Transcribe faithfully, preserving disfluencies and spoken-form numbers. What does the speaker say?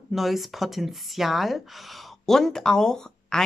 neues Potenzial und auch